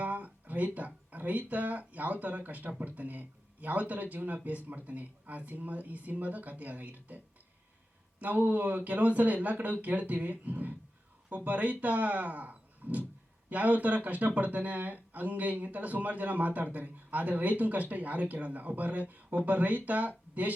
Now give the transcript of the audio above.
ರೈತ ಯಾವ ಥರ ಕಷ್ಟಪಡ್ತಾನೆ, ಯಾವ ಥರ ಜೀವನ ಫೇಸ್ ಮಾಡ್ತಾನೆ, ಈ ಸಿನಿಮಾದ ಕಥೆ ಅದಾಗಿರುತ್ತೆ. ನಾವು ಕೆಲವೊಂದು ಸಲ ಎಲ್ಲ ಕಡೆ ಕೇಳ್ತೀವಿ, ಒಬ್ಬ ರೈತ ಯಾವ್ಯಾವ ಥರ ಕಷ್ಟಪಡ್ತಾನೆ, ಹಂಗೆ ಹಿಂಗೆ ಅಂತೆಲ್ಲ ಸುಮಾರು ಜನ ಮಾತಾಡ್ತಾರೆ. ಆದರೆ ರೈತನ ಕಷ್ಟ ಯಾರೂ ಕೇಳಲ್ಲ. ಒಬ್ಬ ರೈತ ದೇಶ.